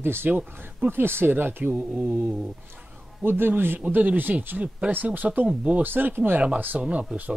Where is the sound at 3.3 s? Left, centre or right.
Right.